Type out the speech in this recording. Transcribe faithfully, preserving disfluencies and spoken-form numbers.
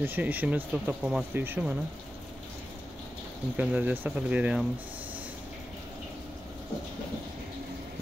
Shuning uchun ishimiz to'xtab qolmasligi uchun mana imkon darajasida qilib beryapmiz.